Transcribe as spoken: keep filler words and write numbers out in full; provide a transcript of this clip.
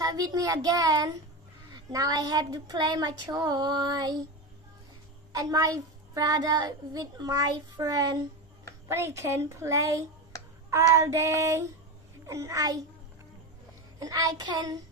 With me again. Now I have to play my toy. And my brother with my friend. But I can play all day. And I and I can.